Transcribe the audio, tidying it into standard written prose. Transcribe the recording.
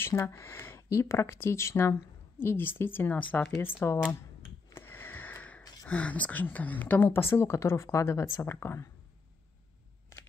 И практично, и действительно соответствовала, ну, скажем, тому посылу, который вкладывается в аркан.